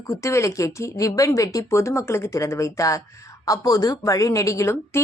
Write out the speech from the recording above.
குத்துவிளக்கேற்றி ribbon வெட்டி பொதுமக்களுக்கு திறந்து வைத்தார். அப்போது வழிநெடுகிலும்.